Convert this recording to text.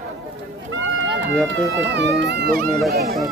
ये आप देख सकते हैं लोग मेला कितना।